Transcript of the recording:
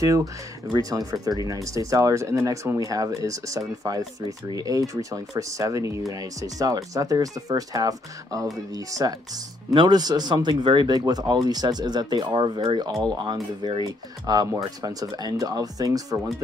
Retailing for 30 United States dollars. And the next one we have is 75338, retailing for 70 United States dollars. That there is the first half of the sets. Notice something very big with all these sets is that they are very all on the very more expensive end of things. For one thing.